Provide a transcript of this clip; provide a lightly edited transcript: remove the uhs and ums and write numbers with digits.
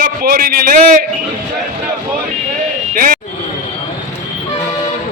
போரினிலே.